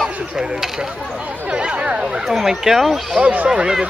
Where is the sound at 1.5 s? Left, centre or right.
Right.